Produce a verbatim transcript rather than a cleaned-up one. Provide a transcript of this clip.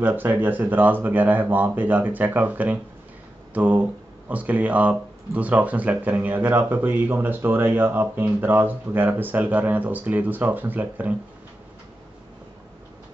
Website जैसे दराज वगैरह है, वहाँ पे जाके चेकआउट करें, तो उसके लिए आप दूसरा ऑप्शन सेलेक्ट करेंगे। अगर आपका कोई e commerce store है या आप कहीं दराज वगैरह पे सेल कर रहे हैं तो उसके लिए दूसरा ऑप्शन सेलेक्ट करें।